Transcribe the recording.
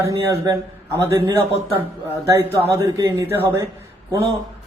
নিয়ে আসবেন। আমাদের নিরাপত্তার দায়িত্ব আমাদেরকেই নিতে হবে। কোনো